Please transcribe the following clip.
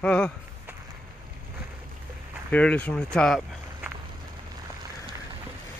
Here it is from the top.